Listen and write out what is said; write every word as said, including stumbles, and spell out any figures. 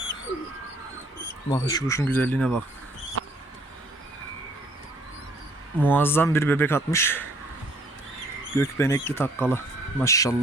Bakın şu kuşun güzelliğine bak. Muazzam bir bebek atmış. Gökbenekli takkalı. Maşallah.